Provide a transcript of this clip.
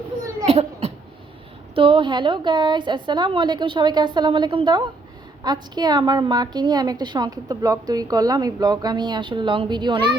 তো hello guys, আসসালামু আলাইকুম সবাইকে, আসসালামু আলাইকুম দাও। আজকে আমার মাকে নিয়ে আমি একটা সংক্ষিপ্ত ব্লগ তৈরি করলাম। এই ব্লগ আমি আসলে লং ভিডিও অনেক।